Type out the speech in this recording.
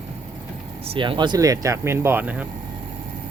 เสียง oscillate จากเมนบอร์ดนะครับ